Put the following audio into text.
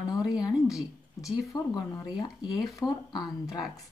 ഗൊണോറിയാണ് G. G for gonorrhoea, A for anthrax.